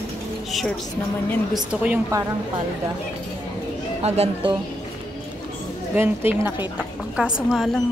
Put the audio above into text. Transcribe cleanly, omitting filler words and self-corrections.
Shirts naman yan. Gusto ko yung parang palda. Ah, ganito. Ganito yung nakita ko. Kaso nga lang,